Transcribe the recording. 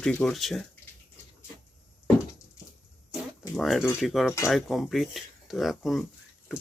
রুটি করছে। মায়ের রুটি করা প্রায় কমপ্লিট। তো এখন একটু।